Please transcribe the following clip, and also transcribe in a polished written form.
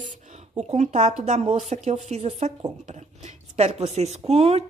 O contato da moça que eu fiz essa compra. Espero que vocês curtam.